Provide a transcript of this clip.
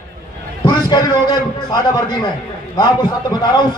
Police के भी लोग हैं सादा वर्दी में। मैं आपको सत्य बता रहा हूँ।